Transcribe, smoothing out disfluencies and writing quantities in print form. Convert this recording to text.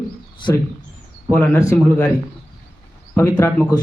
శ్రీ పోల నరసింహులు గారి పవిత్రాత్మకు.